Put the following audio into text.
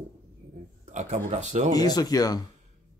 A carburação, né? Isso aqui, ó.